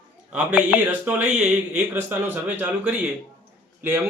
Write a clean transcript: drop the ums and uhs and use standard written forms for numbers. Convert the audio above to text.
આપણે એ રસ્તો લઈએ, એક રસ્તાનો સર્વે ચાલુ કરીએ એટલે એમ.